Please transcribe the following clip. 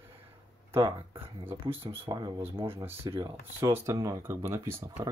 Так, запустим с вами, возможно, сериал. Все остальное как бы написано в